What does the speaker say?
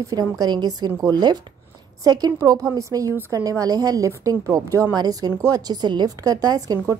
फिर हम करेंगे स्किन को lift. Second prop हम इसमें यूज़ करने वाले हैं लिफ्टिंग प्रोप, जो हमारे स्किन को अच्छे से लिफ्ट करता है, स्किन को।